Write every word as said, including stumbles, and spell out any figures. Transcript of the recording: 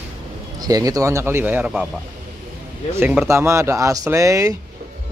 Sing itu tukang nyekeli wae ora apa-apa. Sing pertama ada Ashley.